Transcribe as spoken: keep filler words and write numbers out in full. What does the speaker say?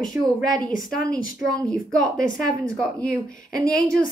You're ready, you're standing strong, you've got this, heaven's got you. And the angels